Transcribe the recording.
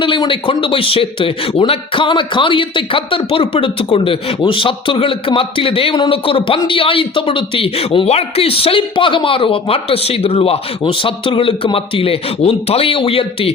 உன்னை கொண்டு போய் சேர்த்து உனக்கான காரியத்தை கர்த்தர் பொறுப்பெடுத்துக் கொண்டு உன் சத்துருக்களுக்கு மத்தியிலே தேவன் உனக்கு ஒரு பந்தி ஆயத்தப்படுத்தி உன் வாழ்க்கை செழிப்பாக மாற்ற செய்திருள்வா. உன் சத்துருக்களுக்கு மத்தியிலே உன் தலையை உயர்த்தி.